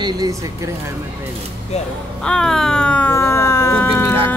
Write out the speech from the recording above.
Y le dice, ¿quieres MPL? Ah. Porque mira.